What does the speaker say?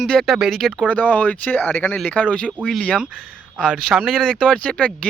দিয়ে একটা ব্যারিকেড করে দেওয়া হয়েছে, আর এখানে লেখা রয়েছে উইলিয়াম। আর সামনে যেটা দেখতে পাচ্ছি একটা।